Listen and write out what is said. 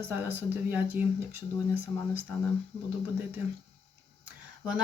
Зараз о 9, якщо доня сама не встане, буду будити. Вона